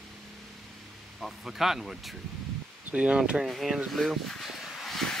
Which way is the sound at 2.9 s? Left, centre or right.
Centre.